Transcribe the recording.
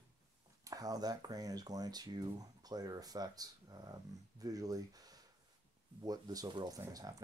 how that grain is going to play or affect visually what this overall thing is happening.